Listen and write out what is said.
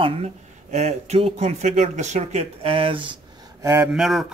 To configure the circuit as a mirror.